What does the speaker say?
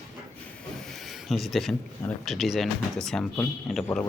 এই যে দেখেন আরেকটা ডিজাইন হয়তো স্যাম্পল, এটা পরবর্তী।